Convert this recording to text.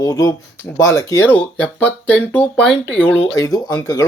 ಬಾಲಕಿಯರು 78.75 ಅಂಕಗಳು.